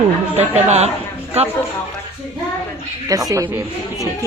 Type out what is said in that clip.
แต่ว่าก๊อฟ เกษมสิทธิ